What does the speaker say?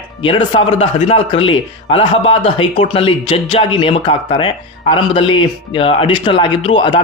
2014ರಲ್ಲಿ ಅಲಹಾಬಾದ್ ಹೈಕೋರ್ಟ್ನಲ್ಲಿ ಜಡ್ಜ್ ಆಗಿ ನೇಮಕ ಆಗ್ತಾರೆ. ಆರಂಭದಲ್ಲಿ ಅಡಿಷನಲ್ ಆಗಿದ್ರು. ಅದಾದ.